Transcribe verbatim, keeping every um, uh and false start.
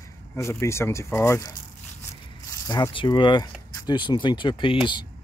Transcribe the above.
There's a B seventy-five. They had to uh, do something to appease.